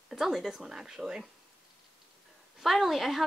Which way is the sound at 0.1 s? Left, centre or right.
Centre.